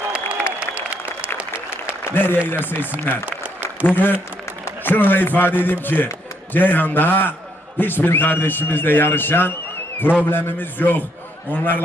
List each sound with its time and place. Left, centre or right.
0.1 s applause: right
1.7 s applause: left
2.5 s a man's voice: left
3.2 s applause: right
3.8 s a man's voice: left